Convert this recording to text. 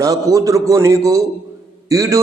నా కూతురుకు నీకు ఈడు.